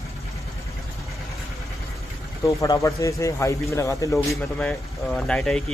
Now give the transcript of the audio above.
तो फटाफट से इसे हाई बीम में लगाते, लो बीम में तो मैं नाइट आई की।